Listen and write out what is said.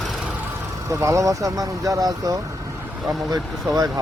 তো ভালোবাসার মানুষ যারা আছো, আমাকে একটু সবাই।